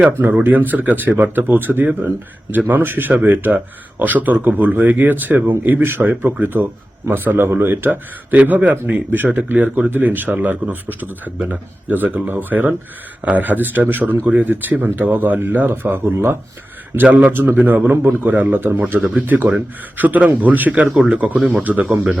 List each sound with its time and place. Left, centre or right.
0.4 s speech: right
7.1 s speech: right
16.9 s a man's voice: right
20.8 s speech: centre
21.1 s a man's voice: right